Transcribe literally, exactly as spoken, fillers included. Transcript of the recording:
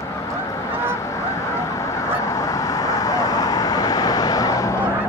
(no speech)